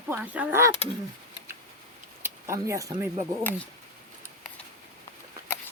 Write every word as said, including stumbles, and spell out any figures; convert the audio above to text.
Po, ang sarap. Kamyas na may bagoong.